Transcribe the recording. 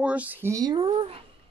Here.